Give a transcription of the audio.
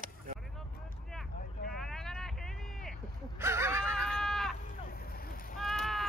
俺のブーツにはガラガラヘビー。